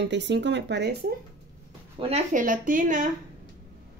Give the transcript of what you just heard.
95 me parece. Una gelatina.